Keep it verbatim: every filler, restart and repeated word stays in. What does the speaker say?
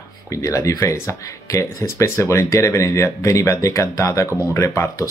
quindi la difesa, che spesso e volentieri veniva, veniva decantata come un reparto.